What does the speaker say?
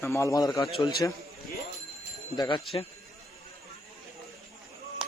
মাল বাঁধার কাজ চলছে, দেখাচ্ছে।